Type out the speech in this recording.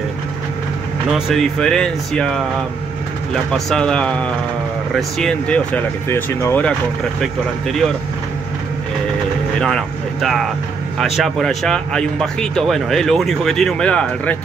No se diferencia la pasada reciente, o sea, la que estoy haciendo ahora, con respecto a la anterior. No, está allá por allá, hay un bajito, bueno, es lo único que tiene humedad, el resto.